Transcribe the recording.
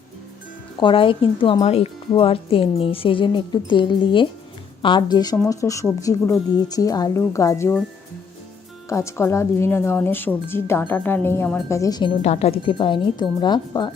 কড়াইয়ে কিন্তু আমার একটু আর তেল নেই, সেই জন্য একটু তেল দিয়ে আর যে সমস্ত সবজিগুলো দিয়েছি, আলু, গাজর, কাঁচকলা, বিভিন্ন ধরনের সবজি, ডাঁটাটা নেই আমার কাছে, সেজন্য ডাঁটা দিতে পারিনি। তোমরা